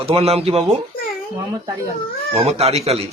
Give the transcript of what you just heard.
তোমার নাম কি বাবু? মোহাম্মদ তারিক আলী। মোহাম্মদ তারিক আলী।